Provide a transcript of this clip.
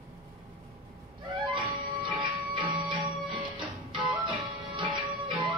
(no speech)